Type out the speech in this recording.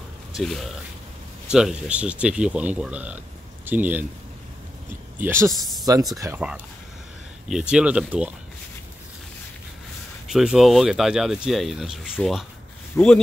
这也是这批火龙果的，今年也是3次开花了，也结了这么多。所以说我给大家的建议呢是说，如果你。